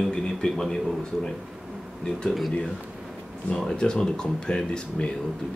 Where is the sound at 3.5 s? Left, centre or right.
Centre.